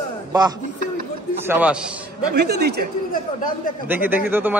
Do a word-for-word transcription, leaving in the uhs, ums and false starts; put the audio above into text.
বাহ, সাবাস। দেখি দেখি তো তোমার।